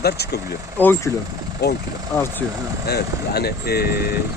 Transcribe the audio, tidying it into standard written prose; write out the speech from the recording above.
Kadar çıkabiliyor. 10 kilo 10 kilo. artıyor. Ha. Evet yani.